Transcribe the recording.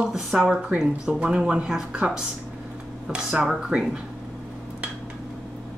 The sour cream, the 1 1/2 cups of sour cream.